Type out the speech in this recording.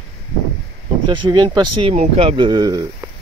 Donc là, je viens de passer mon câble.